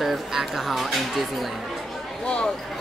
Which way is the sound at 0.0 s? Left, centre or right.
Centre.